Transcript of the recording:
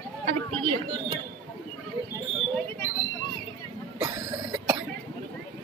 ಅದಕ್ಕೆ ತೆಗಿ.